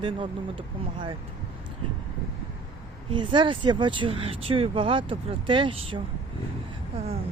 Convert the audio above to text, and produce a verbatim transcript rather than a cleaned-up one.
Один одному допомагаєте. І зараз я бачу, чую багато про те, що е,